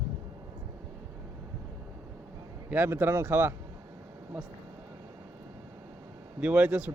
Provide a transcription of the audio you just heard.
या मित्रांनो, खावा मस्त. दिवाळीच्या सुट्टी.